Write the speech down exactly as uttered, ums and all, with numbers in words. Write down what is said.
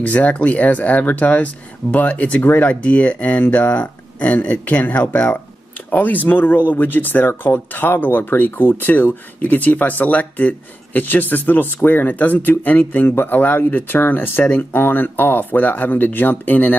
Exactly as advertised, but it's a great idea, and uh, and it can help out. All these Motorola widgets that are called Toggle are pretty cool too. You can see if I select it, it's just this little square and it doesn't do anything but allow you to turn a setting on and off without having to jump in and